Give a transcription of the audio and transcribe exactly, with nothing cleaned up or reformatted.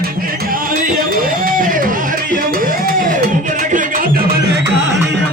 காளியம்மா, காளியம்மா, உலகம் காத்தவளே காளியம்மா.